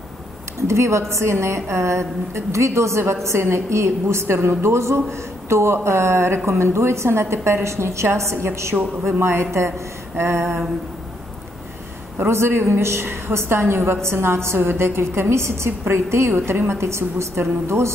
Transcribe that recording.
Дві вакцини, дві дози вакцини і бустерну дозу, то рекомендується на теперішній час, якщо ви маєте розрив між останньою вакцинацією декілька місяців, прийти і отримати цю бустерну дозу.